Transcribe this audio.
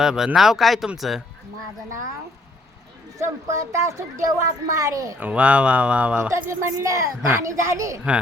बर, नाव काय तुमचं? माझं नाव संपदा सुखदेव वाघमारे. वा वा वा वा वा. कुठं बी म्हणलं गाणी झाली. हा.